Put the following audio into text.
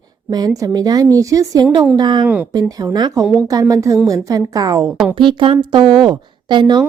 แม้นจะไม่ได้มีชื่อเสียงโด่งดัง เป็นแถวหน้าของวงการบันเทิงเหมือนแฟนเก่าของพี่ก้ามโต แต่น้อง